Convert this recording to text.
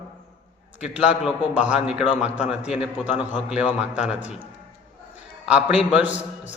કેટલાક લોકો બહાર નીકળવા માગતા નથી અને પોતાનો હક લેવા માગતા નથી. આપણી બસ.